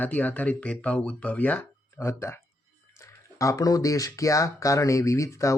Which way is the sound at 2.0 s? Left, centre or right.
Left.